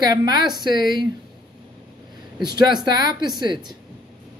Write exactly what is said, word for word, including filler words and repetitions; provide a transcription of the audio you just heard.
At Masei, it's just the opposite.